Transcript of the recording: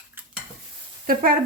Тепер.